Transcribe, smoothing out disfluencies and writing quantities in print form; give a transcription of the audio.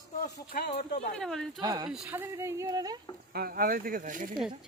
আর এইদিকে দেখ, এদিকে।